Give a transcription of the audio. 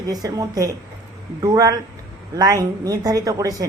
দেশের মধ্যে Durand line নির্ধারিত করেছেন।